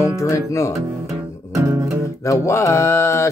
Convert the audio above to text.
Don't drink none. Now why